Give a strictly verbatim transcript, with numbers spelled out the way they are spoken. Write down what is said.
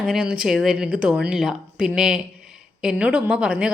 അങ്ങനെയൊന്നും ചെയ്തു തരും എനിക്ക് തോന്നുന്നില്ല. പിന്നെ എന്നോട് ഉമ്മ പറഞ്ഞ.